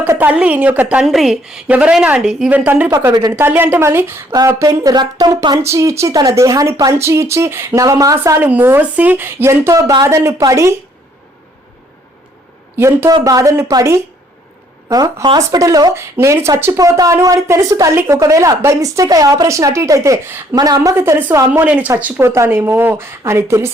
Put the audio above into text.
యొక్క తల్లి, నీ యొక్క తండ్రి ఎవరైనా అండి, ఈవెన్ తండ్రి పక్క పెట్టండి, తల్లి అంటే మళ్ళీ రక్తం పంచి ఇచ్చి, తన దేహాన్ని పంచి ఇచ్చి, నవమాసాలు మోసి, ఎంతో బాధను పడి హాస్పిటల్లో నేను చచ్చిపోతాను అని తెలుసు తల్లి. ఒకవేళ బై మిస్టేక్ అయ్యి ఆపరేషన్ అటు ఇటు అయితే మన అమ్మకి తెలుసు, అమ్మో నేను చచ్చిపోతానేమో అని తెలిసి.